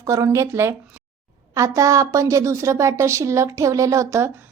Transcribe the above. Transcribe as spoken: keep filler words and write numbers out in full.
करून घेतलंय. आता आपण जे दुसरं बॅटर शिल्लक ठेवलेलं होतं.